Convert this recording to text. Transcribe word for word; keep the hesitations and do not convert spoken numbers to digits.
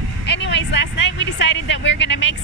Anyways, last night we decided that we're gonna make